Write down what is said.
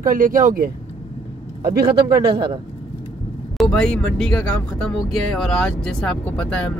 कर लिया, क्या हो गया? अभी ख़त्म करना है सारा। तो भाई मंडी का काम ख़त्म हो गया है और आज जैसा आपको पता है हम।